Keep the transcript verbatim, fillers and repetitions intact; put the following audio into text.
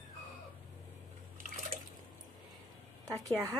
Tá aqui a